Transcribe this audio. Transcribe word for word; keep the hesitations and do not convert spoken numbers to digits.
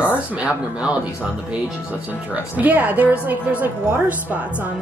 There are some abnormalities on the pages. That's interesting. Yeah, there's like there's like water spots on.